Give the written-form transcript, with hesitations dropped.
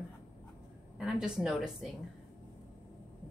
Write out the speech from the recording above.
And I'm just noticing.